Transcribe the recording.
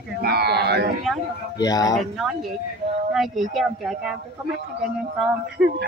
Rồi. Nhớ cho con. Dạ. Đừng nói vậy. Nói gì chứ ông trời cao cũng có mắt hết trơn nghe con.